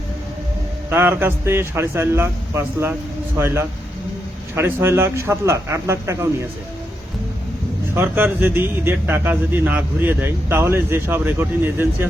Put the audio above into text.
তার কাছ থেকে 4.5 লাখ, 5 লাখ, 6 লাখ, 6.5 লাখ, 7 লাখ, 8 লাখ টাকাও নিয়েছে। সরকার যদি ঈদের টাকা যদি না ঘুরিয়ে দেয়, তাহলে যেসব রেকর্ডিং এজেন্সি।